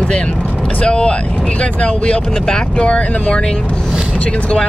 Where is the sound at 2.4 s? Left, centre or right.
Centre.